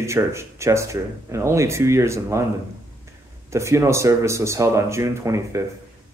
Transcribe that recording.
Church, Chester, and only 2 years in London. The funeral service was held on June 25th.